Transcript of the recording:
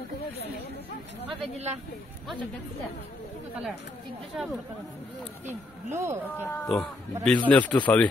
Vanilla. Chocolate. Color. Pink, blue color. Pink, blue, okay. To business tu sabi.